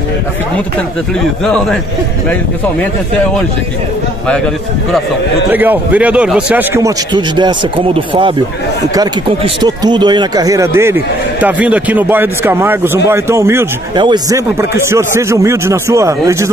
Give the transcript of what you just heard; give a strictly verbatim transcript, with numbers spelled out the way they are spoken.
Assisto muito pela televisão, né? Mas pessoalmente esse é hoje aqui. Mas agradeço de coração. Doutor. Legal. Vereador, você acha que uma atitude dessa, como a do Fábio, o cara que conquistou tudo aí na carreira dele, tá vindo aqui no bairro dos Camargos, um bairro tão humilde, é o exemplo para que o senhor seja humilde na sua legislatura?